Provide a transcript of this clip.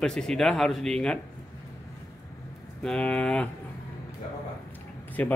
Pestisida harus diingat. Nah,